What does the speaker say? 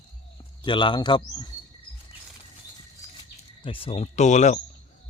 จะล้างครับ ได้สองตัวแล้ว